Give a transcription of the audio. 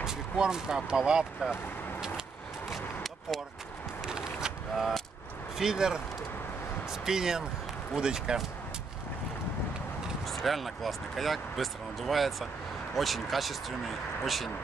Прикормка, палатка, топор, фидер, спиннинг, удочка. Реально классный каяк, быстро надувается, очень качественный, очень.